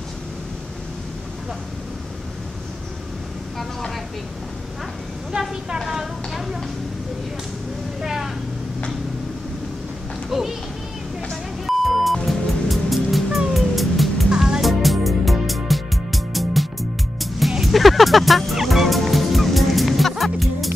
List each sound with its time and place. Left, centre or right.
3.5 s speech: centre
8.0 s vehicle: centre
10.3 s speech: centre
11.6 s music: centre